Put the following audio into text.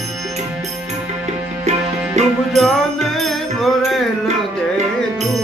દુબજાને ભરેલ દે.